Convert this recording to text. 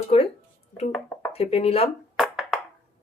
করে একটু থেপে নিলাম।